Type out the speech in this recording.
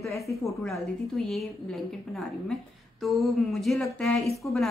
तो ऐसी फोटो डाल दी थी। तो ये ब्लैंकेट बना रही हूँ मैं, तो मुझे लगता है इसको बना।